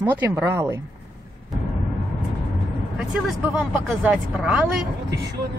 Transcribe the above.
Смотрим ралы. Хотелось бы вам показать ралы. А вот еще одна.